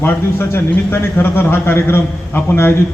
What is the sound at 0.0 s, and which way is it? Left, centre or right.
A man's voice, left.